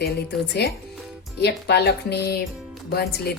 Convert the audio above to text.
લીધું છે. એક પાલકની બંચ લીધી.